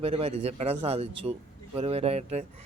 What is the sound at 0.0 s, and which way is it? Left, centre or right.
A man's voice, right.